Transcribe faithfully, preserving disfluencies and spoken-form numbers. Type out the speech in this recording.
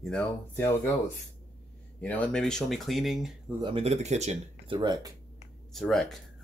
You know, see how it goes. You know, and maybe show me cleaning. I mean, look at the kitchen. It's a wreck. It's a wreck.